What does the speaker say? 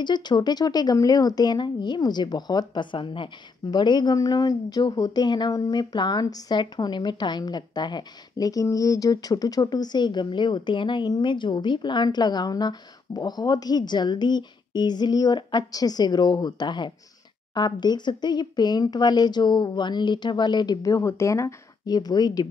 ये जो छोटे छोटे गमले होते हैं ना, ये मुझे बहुत पसंद है। बड़े गमलों जो होते हैं ना, उनमें प्लांट सेट होने में टाइम लगता है, लेकिन ये जो छोटू छोटू से गमले होते हैं ना, इनमें जो भी प्लांट लगाओ ना, बहुत ही जल्दी, ईजिली और अच्छे से ग्रो होता है। आप देख सकते हो ये पेंट वाले जो 1 लीटर वाले डिब्बे होते हैं ना, ये वही डिब्बे।